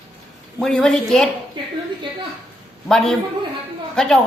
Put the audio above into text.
มื้อนี้วันที่ 7 7 วันที่ 7 นะ บัดนี้ วันพฤหัส เขาเจ้า